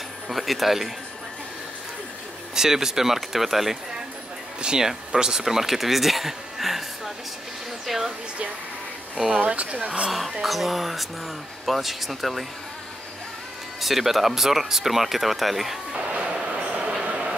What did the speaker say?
В Италии. Все любят супермаркеты в Италии. Точнее, просто супермаркеты везде. Сладости такие, нутелла везде. Ой, палочки с нутеллой. Классно. Палочки с нутеллой. Все, ребята, обзор супермаркета в Италии.